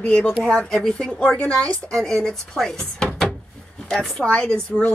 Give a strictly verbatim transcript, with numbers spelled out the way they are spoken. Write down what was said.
Be able to have everything organized and in its place. That slide is really